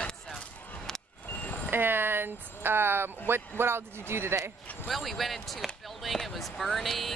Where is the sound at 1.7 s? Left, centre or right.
Right.